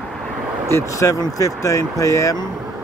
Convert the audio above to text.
It's 7:15 p.m.